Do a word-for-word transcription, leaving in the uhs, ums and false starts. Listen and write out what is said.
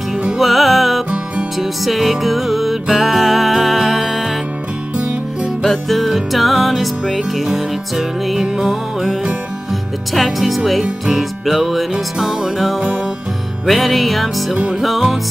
You up to say goodbye. But the dawn is breaking, it's early morn. The taxi's waiting, he's blowing his horn. Already I'm so lonesome.